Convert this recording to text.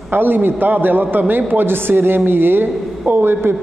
A limitada, ela também pode ser ME ou EPP.